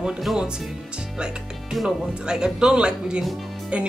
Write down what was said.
I don't want to read. Like, I do not want to, like, I don't like reading any.